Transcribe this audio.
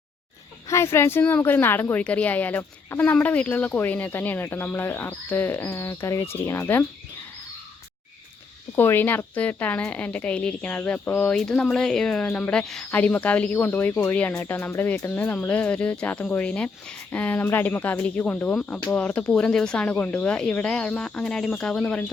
Hi friends, ഇന്ന് നമുക്കൊരു നാടൻ കോഴിക്കറി ആയാലോ. അപ്പം നമ്മുടെ വീട്ടിലുള്ള കോഴീനെ തന്നെയാണ് കേട്ടോ നമ്മൾ അറുത്ത് കറി വെച്ചിരിക്കണത്. കോഴീനെ അറുത്തിട്ടാണ് എന്റെ കയ്യിലിരിക്കണത്. അപ്പോൾ ഇത് നമ്മൾ നമ്മുടെ അടിമക്കാവിലേക്ക് കൊണ്ടുപോയി കോഴിയാണ് കേട്ടോ. നമ്മുടെ വീട്ടിൽ നിന്ന് നമ്മൾ ഒരു ചാത്തൻ കോഴീനെ നമ്മുടെ അടിമക്കാവിലേക്ക് കൊണ്ടുപോകും. അപ്പോൾ അവിടുത്തെ പൂരം ദിവസമാണ് കൊണ്ടുപോവുക. ഇവിടെ അങ്ങനെ അടിമക്കാവ് എന്ന് പറയുന്നത്.